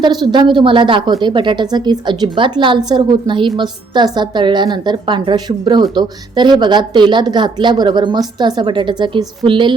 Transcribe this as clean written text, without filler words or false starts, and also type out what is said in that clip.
तर सुद्धा मी तुम्हाला दाखवते, बटाट्याचा किस अजिबात लालसर होत नाही, मस्त असा तळल्यानंतर पांढरा शुभ्र होतो. तर हे बघा, तेलात घातल्याबरोबर मस्त असा बटाट्याचा किस फुललेला.